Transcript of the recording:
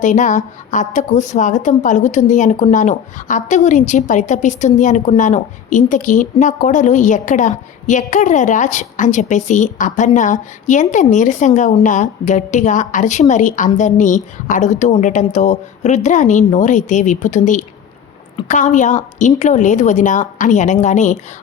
అయినా అత్తకు స్వాగతం పలుకుతుంది అనుకున్నాను, అత్త గురించి పరితపిస్తుంది అనుకున్నాను. ఇంతకీ నా కోడలు ఎక్కడ్రా రాజ్ అని చెప్పేసి అపర్ణ ఎంత నీరసంగా ఉన్నా గట్టిగా అరిచి మరీ అందరినీ అడుగుతూ ఉండటంతో రుద్రాని నోరైతే విప్పుతుంది. కావ్య ఇంట్లో లేదు వదినా అని అనగానే.